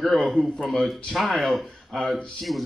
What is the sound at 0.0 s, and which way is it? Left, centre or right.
Speech, centre.